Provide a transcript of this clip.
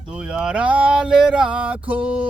আড়ালে রাখো।